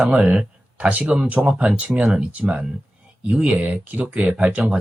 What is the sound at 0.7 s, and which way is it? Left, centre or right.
Speech, right.